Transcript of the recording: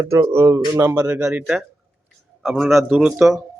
নাম্বারের গাড়িটা আপনারা দ্রুত।